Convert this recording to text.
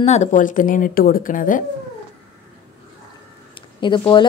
അതുപോലെ തന്നെയാണ് ഇട്ട് കൊടുക്കുന്നത്. ഇതുപോലെ.